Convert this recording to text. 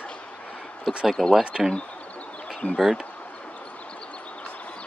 Looks like a western kingbird.